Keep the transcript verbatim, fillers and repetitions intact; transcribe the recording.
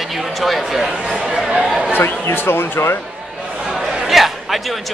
And you enjoy it here. So you still enjoy it? Yeah, I do enjoy.